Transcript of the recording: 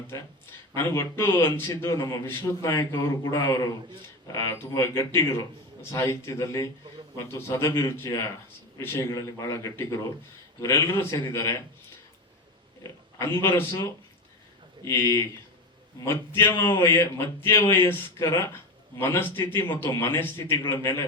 ನನಗೆ ಒಟ್ಟು ಅನಿಸಿದ್ದು, ನಮ್ಮ ವಿಶ್ರುತ್ ನಾಯಕ್ ಅವರು ಕೂಡ, ಅವರು ತುಂಬ ಗಟ್ಟಿಗರು ಸಾಹಿತ್ಯದಲ್ಲಿ ಮತ್ತು ಸದಭಿರುಚಿಯ ವಿಷಯಗಳಲ್ಲಿ ಬಹಳ ಗಟ್ಟಿಗರು. ಇವರೆಲ್ಲರೂ ಸೇರಿದ್ದಾರೆ. ಅನ್ಬರಸು ಈ ಮಧ್ಯವಯಸ್ಕರ ಮನಸ್ಥಿತಿ ಮತ್ತು ಮನಸ್ಥಿತಿಗಳ ಮೇಲೆ.